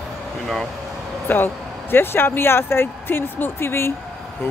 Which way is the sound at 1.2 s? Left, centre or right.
Left.